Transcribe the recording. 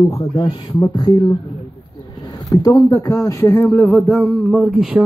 חדש מתחיל. פתאום דקה שהם לבדם מרגישה.